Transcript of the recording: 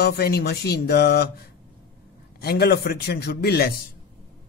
Of any machine, the angle of friction should be less.